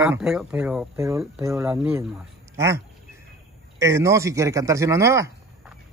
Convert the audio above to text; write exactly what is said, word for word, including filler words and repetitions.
Ah, pero, pero, pero, pero las mismas. Ah, eh, no, si quiere cantarse una nueva.